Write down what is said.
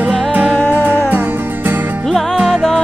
La.